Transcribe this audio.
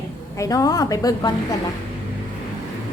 ไผน้อไปเบิ่งก่อนกันนะ